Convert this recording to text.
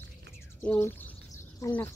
Yung anak.